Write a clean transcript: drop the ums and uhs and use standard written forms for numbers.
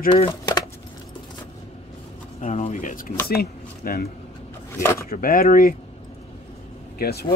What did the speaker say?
I don't know if you guys can see. Then the extra battery. Guess what?